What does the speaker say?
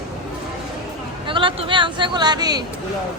এগুলা তুমি আনছো এগুলা নি?